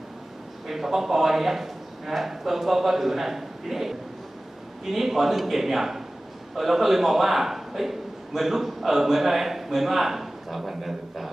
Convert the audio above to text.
เป็นเขาปกอยเนี้ยนะก็ถือนะ ทีนี้ขอ17เนี่ย เราก็เลยมองว่าเฮ้ยเหมือนลูกเหมือนอะไรเหมือนว่า สถาบันการศึกษา